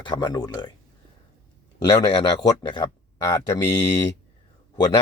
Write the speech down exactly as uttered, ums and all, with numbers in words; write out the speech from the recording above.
ธรรมนูญเลย แล้วในอนาคตนะครับ อาจจะมี หัวหน้า